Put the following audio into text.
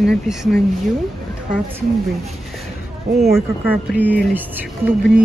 Написано New at Hudson Bay. Ой, какая прелесть. Клубника.